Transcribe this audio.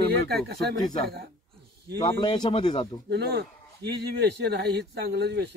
मिळतो हे काय कसं आहे माहिती सुट्टीचा, आहे का? तो आपला याच्यामध्ये जातो. No, ही जी व्यसन आहे ही चांगलंच व्यसन.